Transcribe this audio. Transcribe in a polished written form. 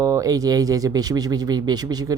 এই যে এই যে এই যে বেশি বেশি বেশি বেশি বেশি বেশি করে।